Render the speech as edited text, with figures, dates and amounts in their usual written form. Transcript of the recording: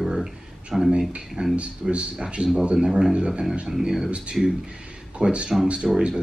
Were trying to make, and there was actors involved that never ended up in it, and there was two quite strong stories by